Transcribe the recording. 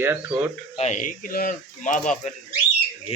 ঠোঁট। হ্যাঁ, এইগুলো মা বাপের।